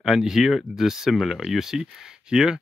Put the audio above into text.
And here the similar, you see here.